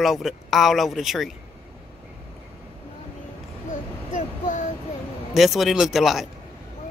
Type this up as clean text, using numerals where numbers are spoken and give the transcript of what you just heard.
All over the tree. Mommy, look, they're bugs in it. That's what it looked like.